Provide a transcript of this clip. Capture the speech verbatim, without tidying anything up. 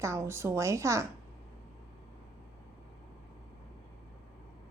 ก่าสวยค่ะ